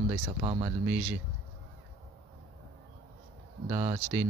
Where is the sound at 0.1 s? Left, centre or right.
Centre.